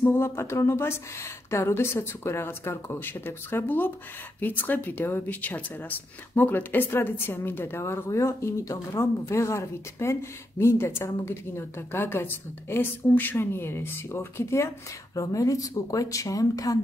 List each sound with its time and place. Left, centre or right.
0.0 s speech: left